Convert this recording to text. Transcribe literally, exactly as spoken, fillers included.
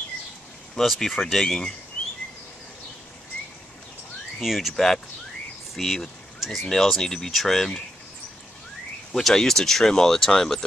Must be for digging. Huge back feet. His nails need to be trimmed, which I used to trim all the time, but they're